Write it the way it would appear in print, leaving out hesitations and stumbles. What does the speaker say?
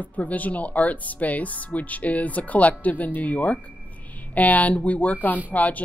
Provisional Artspace, which is a collective in New York, and we work on projects.